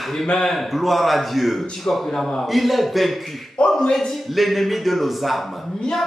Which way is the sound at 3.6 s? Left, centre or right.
Left.